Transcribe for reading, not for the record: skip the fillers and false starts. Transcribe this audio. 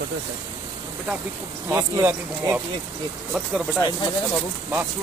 बेटा अभी मास्क लगा के घूमो आप, मत करो बेटा, ऐसे मत करो बाबू, मास्क।